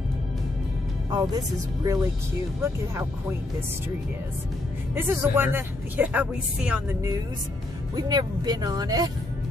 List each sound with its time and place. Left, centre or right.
1.1 s speech: centre
4.9 s speech: centre